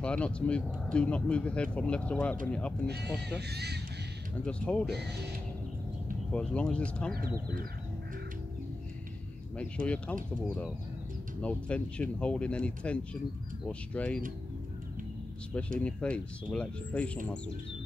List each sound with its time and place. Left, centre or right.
0.0 s speech: centre
3.3 s speech: right
4.5 s speech: centre
6.3 s speech: centre
11.4 s speech: centre
15.8 s speech: centre